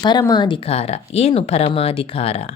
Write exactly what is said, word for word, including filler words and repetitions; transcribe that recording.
ಪರಮಾಧಿಕಾರ ಏನು? ಪರಮಾಧಿಕಾರ.